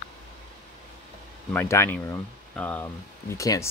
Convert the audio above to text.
My dining room. You can't